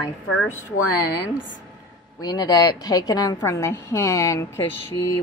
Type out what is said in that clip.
My first ones, we ended up taking them from the hen because she